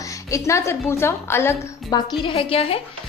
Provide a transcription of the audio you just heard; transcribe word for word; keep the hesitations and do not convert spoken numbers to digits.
इतना तरबूजा अलग बाकी रह गया है।